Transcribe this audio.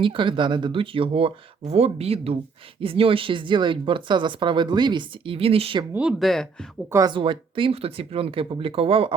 Ніколи не дадуть його в обиду. І з нього ще зроблять борця за справедливість, і він іще буде указувати тим, хто ці пленки опублікував.